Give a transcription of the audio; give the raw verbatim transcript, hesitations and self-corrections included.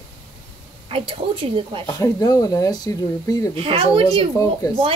I told you the question. I know, and I asked you to repeat it because I wasn't How would you focused.